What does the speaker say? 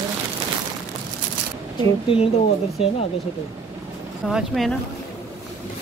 छोटी लेनी तो वो उधर से है ना, आगे से तो। कांच में है ना।